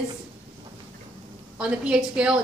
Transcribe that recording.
On the pH scale,